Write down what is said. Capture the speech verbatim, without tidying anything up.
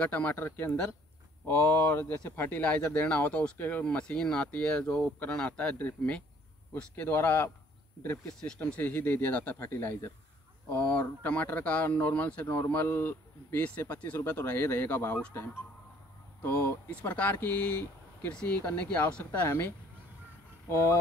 टमाटर के अंदर। और जैसे फर्टिलाइज़र देना हो तो उसके मशीन आती है, जो उपकरण आता है ड्रिप में, उसके द्वारा ड्रिप के सिस्टम से ही दे दिया जाता है फर्टिलाइज़र। और टमाटर का नॉर्मल से नॉर्मल बीस से पच्चीस रुपये तो रहे रहेगा भाव उस टाइम। तो इस प्रकार की कृषि करने की आवश्यकता है हमें। और।